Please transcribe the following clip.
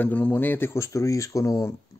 Prendono monete, costruiscono.